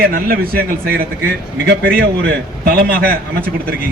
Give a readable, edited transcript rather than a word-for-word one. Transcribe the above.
நல்ல விஷயங்கள் செய்யறதுக்கு மிகப்பெரிய ஒரு தளமாக அமைச்சு கொடுத்திருக்கீங்க.